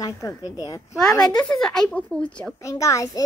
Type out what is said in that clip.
Like a video. Whatever, this is an April Fool's joke. And guys,